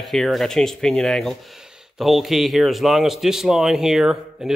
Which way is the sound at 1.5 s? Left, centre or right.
Centre.